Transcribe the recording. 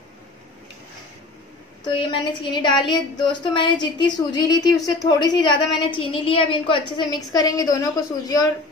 तो ये मैंने चीनी डाली है। दोस्तों मैंने जितनी सूजी ली थी उससे थोड़ी सी ज़्यादा मैंने चीनी ली है। अब इनको अच्छे से मिक्स करेंगे दोनों को, सूजी और